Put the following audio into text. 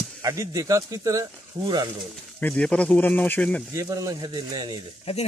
අඩි 2ක් විතර හූරන්න ඕනේ. මේ දියපර හූරන්න අවශ්‍ය වෙන්නේ නැද්ද? දියපර නම් හැදෙන්නේ නෑ නේද? හැදෙන්නේ.